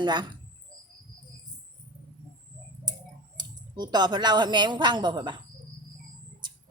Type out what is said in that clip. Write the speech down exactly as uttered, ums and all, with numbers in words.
วะ กูตอบเพิ่นเล่าให้แม่มึงฟังบ่เพิ่นบ่า